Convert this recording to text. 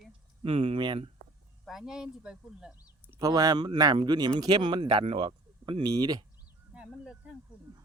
อืมแม่น ปลาใหญ่มันสิไปพุ่นละ เพราะว่าน้ำอยู่นี่มันเข้มมันดันออก มันหนีเด้ น้ำมันเลิกทางพุ่น